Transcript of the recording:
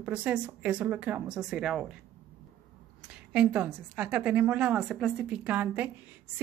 Proceso. Eso es lo que vamos a hacer ahora. Entonces, acá tenemos la base plastificante.